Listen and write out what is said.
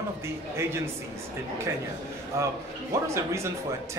One of the agencies in Kenya. What is the reason for